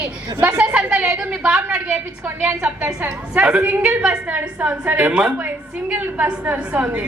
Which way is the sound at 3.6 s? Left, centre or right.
Right.